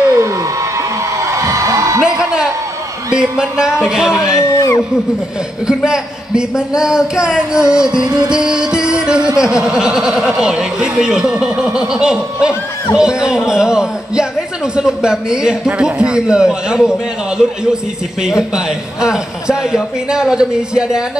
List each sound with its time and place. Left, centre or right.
0.2 s music: right
2.0 s music: centre
4.4 s a sound: left
5.9 s music: centre